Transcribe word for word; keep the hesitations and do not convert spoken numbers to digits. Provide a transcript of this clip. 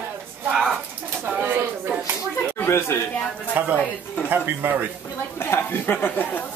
Too busy. Have a happy merry. Happy.